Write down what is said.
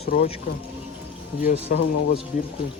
Срочка. ESL нова збірку.